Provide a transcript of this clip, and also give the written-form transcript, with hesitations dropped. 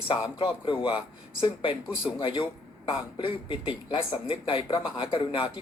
3 ครอบครัว ซึ่งเป็นผู้สูงอายุต่างปลื้มปิติและสำนึกในพระมหากรุณาธิ